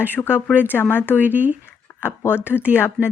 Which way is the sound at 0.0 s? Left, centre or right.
Left.